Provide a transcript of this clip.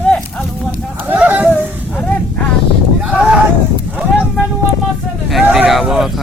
একদিকে আবহাওয়া।